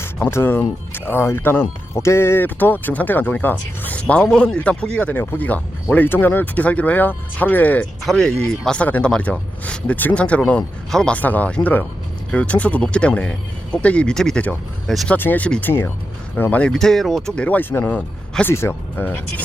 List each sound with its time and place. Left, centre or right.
0.3 s speech: left; by 5.1 s centre
5.1 s speech: left
5.4 s speech: left
8.0 s speech: centre
11.2 s speech: left; by 15.0 s centre
15.2 s speech: left
16.4 s speech: centre
16.7 s speech: centre
17.6 s speech: left
18.4 s speech: left